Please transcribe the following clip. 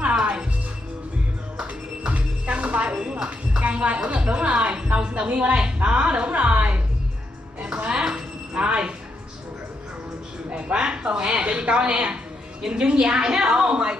Rồi. Căng vai ưỡn ngực. Căng vai ưỡn ngực, đúng rồi. Đầu nghiêng qua đây. Đó, đúng rồi. Đẹp quá. Rồi. Đẹp quá. Nè, cho chị coi nè. Nhìn chân dài thấy không? Oh my.